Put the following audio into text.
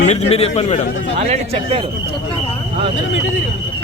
మీరు చెప్పండి madam. Already చెప్పారు.